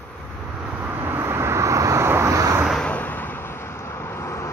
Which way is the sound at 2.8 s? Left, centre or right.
Left.